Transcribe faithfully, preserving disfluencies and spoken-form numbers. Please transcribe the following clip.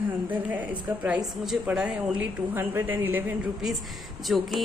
अंदर है। इसका प्राइस मुझे पड़ा है only two hundred and eleven rupees, जो कि।